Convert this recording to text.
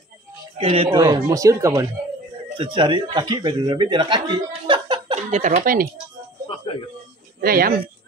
Ini tu. Oh, mau siut ka, Bon? Saya cari kaki betul, tapi tiada kaki. Dia taruh apa ini? Gayam.